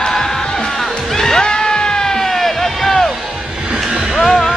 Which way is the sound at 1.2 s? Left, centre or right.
Centre.